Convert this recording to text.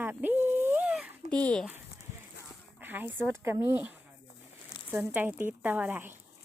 าพดี ดี ขายสดก็มี สนใจติดต่อได้